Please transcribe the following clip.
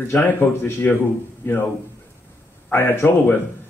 The Giant coach this year who, you know, I had trouble with.